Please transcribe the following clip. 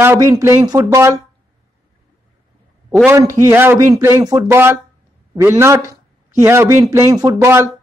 Have been playing football? Won't he have been playing football? Will not he have been playing football?